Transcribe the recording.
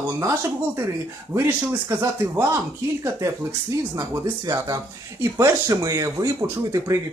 Наші бухгалтери вирішили сказати вам кілька теплих слів з нагоди свята. І першими ви почуєте привіт.